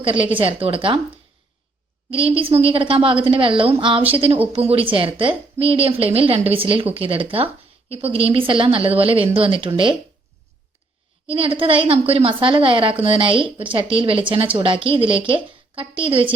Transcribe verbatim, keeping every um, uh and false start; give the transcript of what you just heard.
കുക്കറിലേക്ക് ചേർത്ത് കൊടുക്കാം. ഗ്രീൻ പീസ് മുങ്ങിക്കിടക്കാൻ പാകത്തിന് വെള്ളവും ആവശ്യത്തിന് ഉപ്പും കൂടി ചേർത്ത് മീഡിയം ഫ്ലെയിമിൽ രണ്ട് വിസിലിൽ കുക്ക് ചെയ്തെടുക്കുക. ഇപ്പോൾ ഗ്രീൻ പീസ് എല്ലാം നല്ലതുപോലെ വെന്ത് വന്നിട്ടുണ്ട്. ഇനി അടുത്തതായി നമുക്കൊരു മസാല തയ്യാറാക്കുന്നതിനായി ഒരു ചട്ടിയിൽ വെളിച്ചെണ്ണ ചൂടാക്കി ഇതിലേക്ക് കട്ട് ചെയ്ത് വെച്ച്.